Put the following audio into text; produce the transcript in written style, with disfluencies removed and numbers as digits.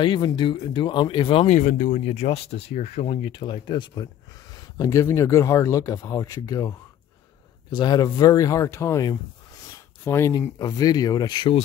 I even if I'm even doing you justice here, showing you to like this, but I'm giving you a good hard look of how it should go. Because I had a very hard time finding a video that shows